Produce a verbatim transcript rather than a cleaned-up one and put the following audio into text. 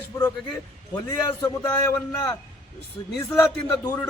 ಪೂರ್ವಕವಾಗಿ ಹೊಲೆಯ ಸಮುದಾಯವನ್ನ ಸ್- ಮೀಸಲಾತಿಯಿಂದ ದೂರ.